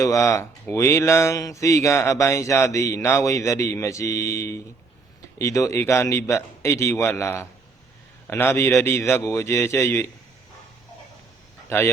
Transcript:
အား ဝေလံ စည်းကမ်းအပိုင်းအခြားသည် န ဝိဇ္ဇတိ မရှိ။ ဤသို့ ဧကနိပတ် ဣတ္ထိဝလာ အနာဘိရတိဇာတ်ကို အကျယ်ချဲ့၍ ဒါယ